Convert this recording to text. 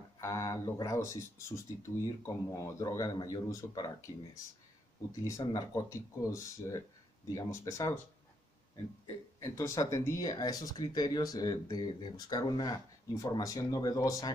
Ha logrado sustituir como droga de mayor uso para quienes utilizan narcóticos, digamos, pesados. Entonces atendí a esos criterios de buscar una información novedosa.